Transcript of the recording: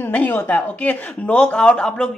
नहीं होता है। ओके, नॉकआउट आप लोग।